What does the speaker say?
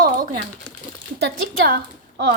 그냥 이따 찍자.